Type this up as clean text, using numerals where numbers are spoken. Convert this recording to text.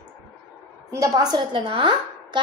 இந்த பாசுரத்துல தான்.